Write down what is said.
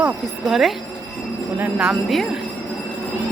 Office ঘরে ওনার নাম দিয়ে।